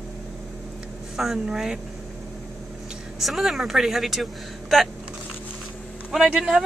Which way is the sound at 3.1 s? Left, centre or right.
Centre.